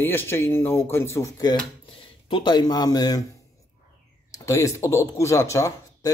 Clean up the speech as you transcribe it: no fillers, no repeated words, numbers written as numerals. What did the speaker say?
Jeszcze inną końcówkę. Tutaj mamy, to jest od odkurzacza.